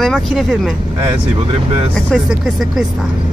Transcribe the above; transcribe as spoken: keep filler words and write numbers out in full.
Le macchine ferme. Eh sì, potrebbe essere. È questa, è questa, è questa.